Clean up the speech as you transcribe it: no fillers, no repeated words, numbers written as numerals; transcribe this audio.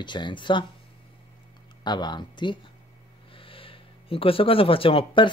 Licenza, avanti. In questo caso facciamo.